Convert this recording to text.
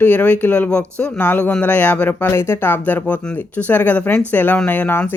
20 కిలోల బాక్సు 450 రూపాయలు అయితే టాప్ ధర పోతుంది. చూసారు కదా ఫ్రెండ్స్, ఎలా ఉన్నాయో నాన్.